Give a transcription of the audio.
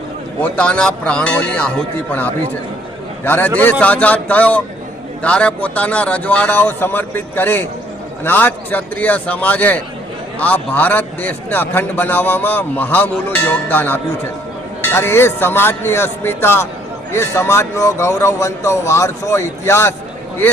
પોતાના પ્રાણોની આહુતિ પણ આપી છે. જ્યારે દેશ આઝાદ થયો ત્યારે પોતાના રજવાડાઓ સમર્પિત કરી અને આ જ ક્ષત્રિય સમાજે આ ભારત દેશને અખંડ બનાવવામાં મહામૂલું યોગદાન આપ્યું છે. ત્યારે એ સમાજની અસ્મિતા, એ સમાજનો ગૌરવવંતો વારસો, ઇતિહાસ એ.